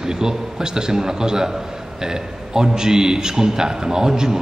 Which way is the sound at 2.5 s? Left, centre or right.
Right.